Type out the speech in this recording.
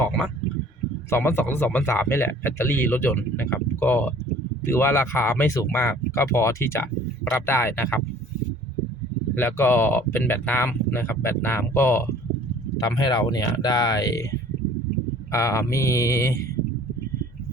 มั้ง2,200หรือ2,300นี่แหละแบตเตอรี่รถยนต์นะครับ ก็ถือว่าราคาไม่สูงมากก็พอที่จะรับได้นะครับ แล้วก็เป็นแบตน้ำนะครับ แบตน้ำก็ ทำให้เราเนี่ยได้ มี